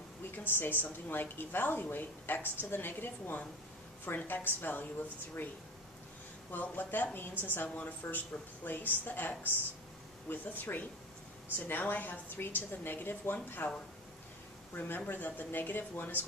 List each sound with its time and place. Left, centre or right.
0.4 s a woman's voice: left
6.5 s a woman's voice: left
14.7 s a woman's voice: left